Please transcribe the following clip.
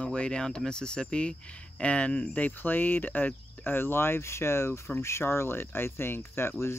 The way down to Mississippi, and they played a live show from Charlotte, I think, that was